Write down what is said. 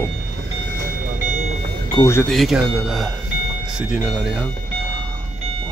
Кожа da ekan mana. Сиденья lari ham.